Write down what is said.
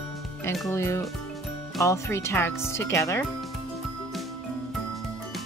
And glue all three tags together.